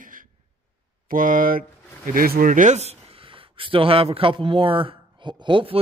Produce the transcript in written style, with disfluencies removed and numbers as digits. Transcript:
But it is what it is. We still have a couple more, hopefully.